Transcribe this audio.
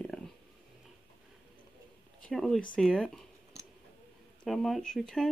Yeah. Can't really see it that much. You can.